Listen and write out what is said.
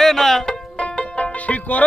না শিকড়।